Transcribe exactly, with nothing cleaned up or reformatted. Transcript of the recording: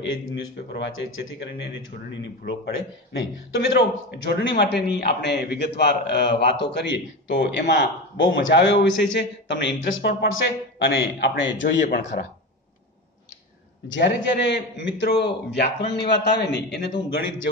એ જ ન્યૂઝપેપર વાંચે, જેથી કરીને એને જોડણીની ભૂલો પડે નહીં. તો મિત્રો, જોડણી માટેની આપણે વિગતવાર વાતો કરીએ તો એમાં બહુ મજા આવે એવો વિષય છે, તમને ઇન્ટરેસ્ટ પણ પડશે અને આપણે જોઈએ પણ ખરા. જ્યારે જ્યારે મિત્રો વ્યાકરણની વાત આવે ને, એને તો હું ગણિત જેવું.